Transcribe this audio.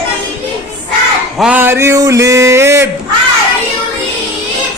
Where you live?